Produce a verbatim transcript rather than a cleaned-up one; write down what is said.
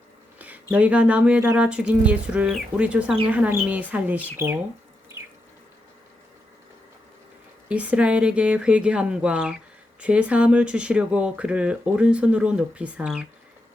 너희가 나무에 달아 죽인 예수를 우리 조상의 하나님이 살리시고 이스라엘에게 회개함과 죄 사함을 주시려고 그를 오른손으로 높이사.